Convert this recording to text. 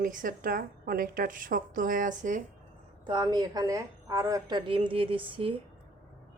মিক্সারটা অনেকটা শক্ত হয়ে আছে। তো আমি এখানে আরও একটা ডিম দিয়ে দিচ্ছি।